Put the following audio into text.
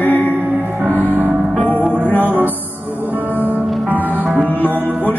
Ora lo so, non voglio.